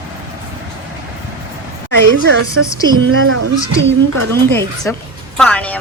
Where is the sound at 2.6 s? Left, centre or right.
Right.